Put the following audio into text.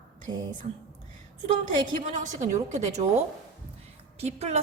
대상. 수동태의 기본 형식은 이렇게 되죠. be.